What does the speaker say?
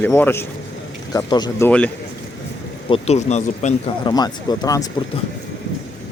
Ліворуч, така теж доволі потужна зупинка громадського транспорту.